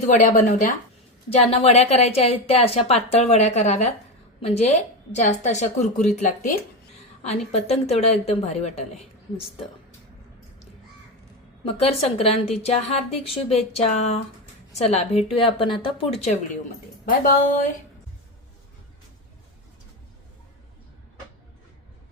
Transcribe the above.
वड्या बनवल्या. ज्यांना वड्या करायच्या आहेत त्या अशा पातळ वड्या कराव्यात, म्हणजे जास्त अशा कुरकुरीत लागतील. आणि पतंग तेवढा एकदम भारी वाटायला मस्त. मकर संक्रांतीच्या हार्दिक शुभेच्छा. चला भेटूया आपण आता पुढच्या व्हिडिओमध्ये. Bye bye.